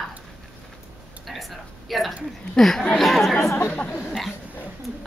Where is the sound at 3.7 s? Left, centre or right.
Left.